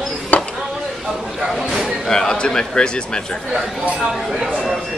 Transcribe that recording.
All right, I'll do my craziest magic.